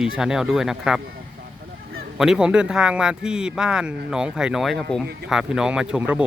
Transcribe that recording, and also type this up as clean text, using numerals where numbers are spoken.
Channel ด้วยนะครับ วันนี้ผมเดินทางมาที่บ้านหนองไผ่น้อยครับผม พาพี่น้องมาชมระบบ